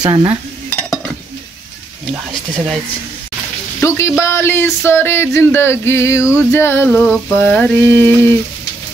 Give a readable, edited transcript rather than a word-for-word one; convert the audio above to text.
चाना। ल यस्तै छ गाइज। टुकी बाली सरे जिन्दगी उज्यालो पारी।